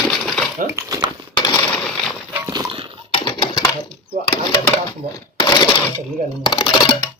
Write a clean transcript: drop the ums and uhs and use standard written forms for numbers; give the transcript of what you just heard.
Hah? Tua, apa, apa, apa, ini kan.